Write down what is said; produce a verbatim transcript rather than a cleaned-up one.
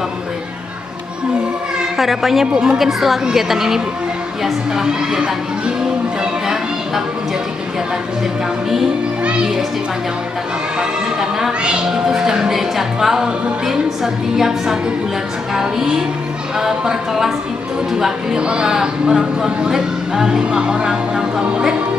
Murid. Hmm. Harapannya Bu, mungkin setelah kegiatan ini Bu? Ya, setelah kegiatan ini mudah-mudahan tetap menjadi kegiatan rutin kami di S D Panjang Wetan nol empat ini, karena itu sudah menjadi jadwal rutin setiap satu bulan sekali, eh, per kelas itu diwakili orang, orang tua murid, eh, lima orang orang tua murid.